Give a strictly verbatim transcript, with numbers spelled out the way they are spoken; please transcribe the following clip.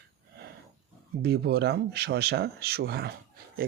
বিবরাম শশা সুহা।